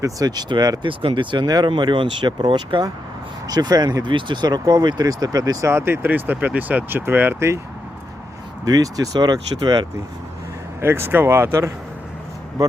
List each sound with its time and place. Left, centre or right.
0.0 s speech: right
3.4 s speech: right
5.6 s speech: right
6.1 s speech: right
7.3 s speech: right
8.6 s speech: right
10.8 s speech: right
12.6 s speech: right